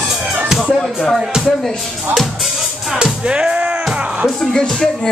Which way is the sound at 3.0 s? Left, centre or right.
Centre.